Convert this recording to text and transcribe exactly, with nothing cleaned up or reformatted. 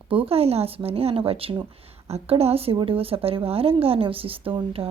భూకైలాసమని అనవచ్చును. అక్కడ శివుడు సపరివారంగా నివసిస్తూ ఉంటాడు.